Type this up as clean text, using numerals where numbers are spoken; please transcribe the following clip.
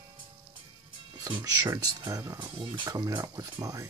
Some shirts that will be coming out with my